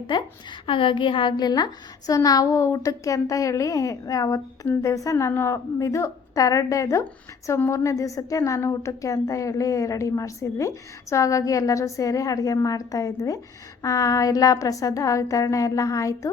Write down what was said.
ಹಾಗಾಗಿ ಆಗಲಿಲ್ಲ. ಸೊ ನಾವು ಊಟಕ್ಕೆ ಅಂತ ಹೇಳಿ ಅವತ್ತಿನ ದಿವಸ ನಾನು, ಇದು ಥರ್ಡ್ ಡೇದು, ಸೊ ಮೂರನೇ ದಿವಸಕ್ಕೆ ನಾನು ಊಟಕ್ಕೆ ಅಂತ ಹೇಳಿ ರೆಡಿ ಮಾಡಿಸಿದ್ವಿ. ಸೊ ಹಾಗಾಗಿ ಎಲ್ಲರೂ ಸೇರಿ ಅಡುಗೆ ಮಾಡ್ತಾಯಿದ್ವಿ. ಎಲ್ಲ ಪ್ರಸಾದ ವಿತರಣೆ ಎಲ್ಲ ಆಯಿತು.